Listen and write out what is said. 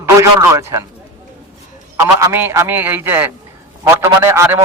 দুজন রয়েছেন। আমি এই যে বর্তমানে আরএমও।